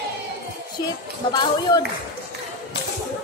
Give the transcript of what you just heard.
Shit, mabaho yun.